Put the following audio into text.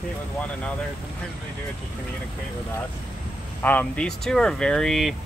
With one another. Sometimes they do it to communicate with us. These two are very